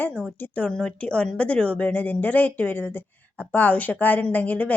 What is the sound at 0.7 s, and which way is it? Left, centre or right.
A woman's voice, centre.